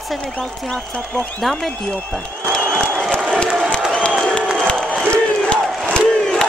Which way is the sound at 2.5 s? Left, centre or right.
Centre.